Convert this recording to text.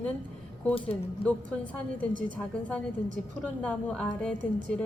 곳은 높은 산이든지 작은 산이든지 푸른 나무 아래든지를.